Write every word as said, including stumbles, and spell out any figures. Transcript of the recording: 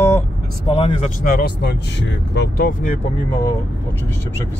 Spalanie zaczyna rosnąć gwałtownie, pomimo oczywiście przepisów.